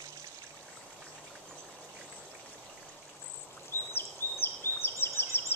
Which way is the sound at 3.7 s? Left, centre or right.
Left.